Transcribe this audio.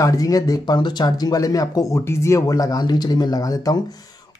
Charging है देख पा रहा हूँ, तो चार्जिंग वाले में आपको OTG है वो लगा ली, चलिए मैं लगा देता हूँ।